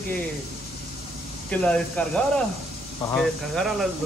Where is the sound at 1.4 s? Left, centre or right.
Centre.